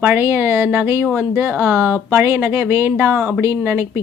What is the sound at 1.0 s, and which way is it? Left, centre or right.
Speech, centre.